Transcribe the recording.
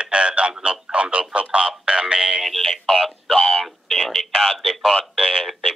dans un autre condo pour pas fermer les portes. Donc, des cadres, des portes, c'est